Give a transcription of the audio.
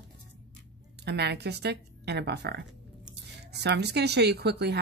A manicure stick and a buffer. So I'm just going to show you quickly how